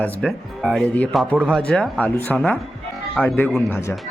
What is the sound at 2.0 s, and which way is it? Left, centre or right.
Speech, left.